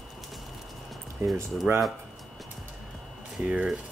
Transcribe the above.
Here's the wrap. Here